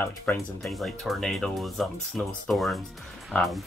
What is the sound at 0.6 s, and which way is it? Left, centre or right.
Speech, centre.